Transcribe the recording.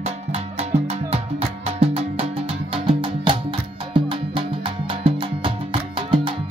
(no speech)